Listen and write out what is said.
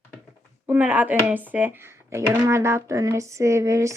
Bunlara ad önerisi, yorumlarda ad önerisi verirseniz.